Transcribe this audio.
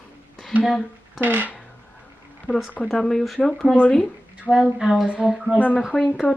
Tutaj rozkładamy już ją powoli. 12 hours of Christ. Mamy choinkę.